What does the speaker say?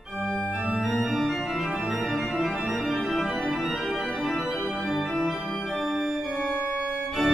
(no speech)